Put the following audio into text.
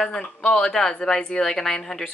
Doesn't, well, it does. It buys you like a 900